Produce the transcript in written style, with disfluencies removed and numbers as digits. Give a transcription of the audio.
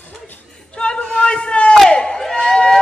Tribal Voices!